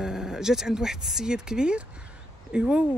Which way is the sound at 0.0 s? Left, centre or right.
Centre.